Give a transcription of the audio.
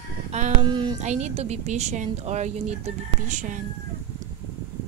I need to be patient or you need to be patient.